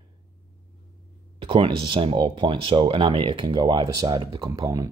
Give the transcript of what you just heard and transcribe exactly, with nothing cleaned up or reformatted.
The current is the same at all points, so an ammeter can go either side of the component.